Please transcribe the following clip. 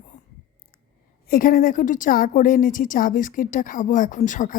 এখানে দেখো একটু চা করে এনেছি, চা বিস্কিটটা খাবো এখন সকাল।